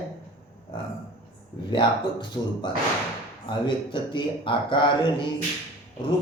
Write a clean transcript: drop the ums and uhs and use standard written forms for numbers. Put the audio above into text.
व्यापक स्वरूपात अव्यक्त ते आकारले. रूप.